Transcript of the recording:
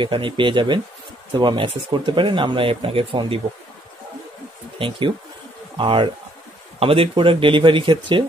এখানেই পেয়ে যাবেন, অথবা মেসেজ করতে পারেন, আমরা আপনাকে ফোন দিব। Thank you. আর আমাদের প্রোডাক্ট ডেলিভারি ক্ষেত্রে